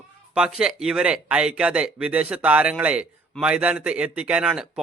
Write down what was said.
പക്ഷെ ഇവരെ അയക്കാതെ വിദേശ താരങ്ങളെ മൈതാനത്ത് എത്തിക്കാനാണ്.